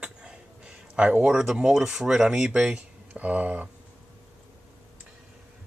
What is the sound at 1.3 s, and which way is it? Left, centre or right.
Speech, centre.